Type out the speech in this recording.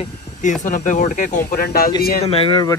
390 volt के component डाल दिए। तो मैग्नेट।